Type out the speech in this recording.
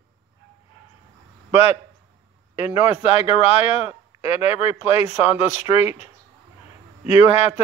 But in North Zagariah, in every place on the street, you have to